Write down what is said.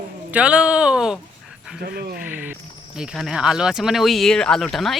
চলো, এখানে আলো আছে, মানে ওই এর আলোটা না।